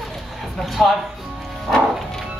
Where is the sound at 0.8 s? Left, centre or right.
Centre.